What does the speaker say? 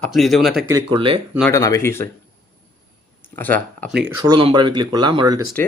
আপনি যে কোনো একটা ক্লিক করলে, 9টা না বেশি আছে, আচ্ছা আপনি 16 নম্বর আমি ক্লিক করলাম মডেল টেস্টে।